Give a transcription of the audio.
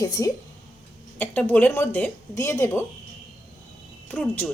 রেখেছি। একটা বোলের মধ্যে দিয়ে দেব ফ্রুট জুস।